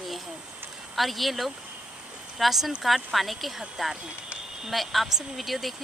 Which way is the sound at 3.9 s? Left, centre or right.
Centre.